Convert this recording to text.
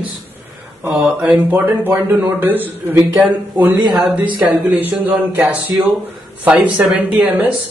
An important point to note is we can only have these calculations on Casio 570 MS.